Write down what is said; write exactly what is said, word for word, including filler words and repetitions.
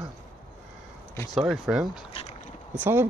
I'm sorry, friend. That's all I've